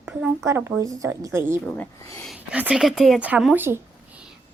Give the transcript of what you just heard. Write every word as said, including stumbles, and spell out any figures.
손가락 보이시죠? 이거 입으면 여자 같아요. 잠옷이.